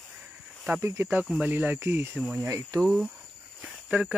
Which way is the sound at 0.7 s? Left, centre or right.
Right.